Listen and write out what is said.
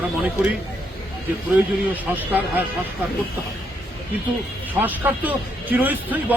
আমরা মনে করি যে প্রয়োজনীয় সংস্কার, হ্যাঁ সংস্কার করতে হবে, কিন্তু সংস্কার তো চিরস্থায়ী।